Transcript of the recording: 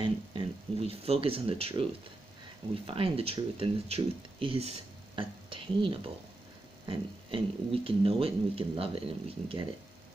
And we focus on the truth, and we find the truth, and the truth is attainable. And we can know it, and we can love it, and we can get it.